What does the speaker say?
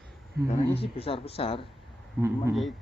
Barangnya sih besar-besar, cuma ya.